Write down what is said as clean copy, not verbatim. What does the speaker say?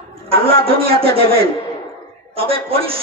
আল্লাহ দুনিয়াতে দেবেন, তবে।